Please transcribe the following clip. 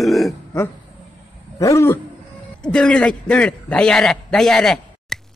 हाँ? 2 मिनट भाई, 2 मिनट, भाई आ रहा है, भाई आ रहा है।